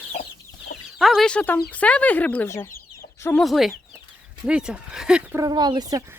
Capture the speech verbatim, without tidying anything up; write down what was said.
А ви що там? Все вигребли вже? Що могли? Дивіться, прорвалися.